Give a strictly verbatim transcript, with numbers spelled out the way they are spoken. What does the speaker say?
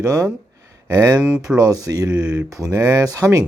은 n 플러스 일 분의 삼인.